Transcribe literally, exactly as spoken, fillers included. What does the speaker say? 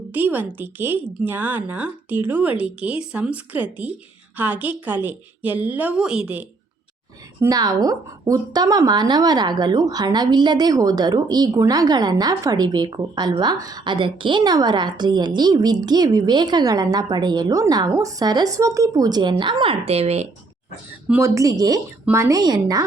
ಬುದ್ಧಿವಂತಿಕೆ, ಜ್ಞಾನ, ತಿಳುವಳಿಕೆ, ಸಂಸ್ಕೃತಿ ಹಾಗೆ ಕಲೆ ಎಲ್ಲವೂ ಇದೆ. ನಾವು ಉತ್ತಮ ಮಾನವರಾಗಲು ಹಣವಿಲ್ಲದೆ ಹೋದರೂ ಈ ಗುಣಗಳನ್ನು ಪಡಿಬೇಕು ಅಲ್ವಾ? ಅದಕ್ಕೆ ನವರಾತ್ರಿಯಲ್ಲಿ ವಿದ್ಯೆ ವಿವೇಕಗಳನ್ನು ಪಡೆಯಲು ನಾವು ಸರಸ್ವತಿ ಪೂಜೆಯನ್ನು ಮಾಡ್ತೇವೆ. ಮೊದಲಿಗೆ ಮನೆಯನ್ನು.